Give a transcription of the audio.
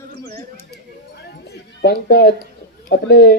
पंकज अपने।